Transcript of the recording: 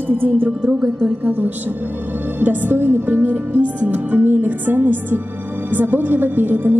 День друг друга только лучше. Достойный пример истины семейных ценностей, заботливо переданный.